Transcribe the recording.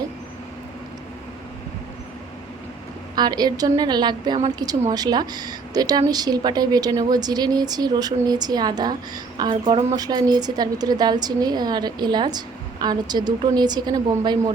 আর এর জন্য লাগবে আমার কিছু মশলা। তো এটা আমি শিলপাটায় বেটে নেবো। জিরে নিয়েছি, রসুন নিয়েছি, আদা, আর গরম মশলা নিয়েছি, তার ভিতরে দালচিনি আর এলাচ, আর হচ্ছে দুটো নিয়েছি এখানে বোম্বাই মরিচ।